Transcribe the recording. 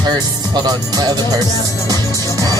Purse. Hold on, my other purse.